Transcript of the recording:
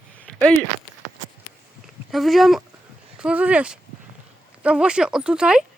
Ej! Ja widziałem, co to jest. To właśnie o tutaj.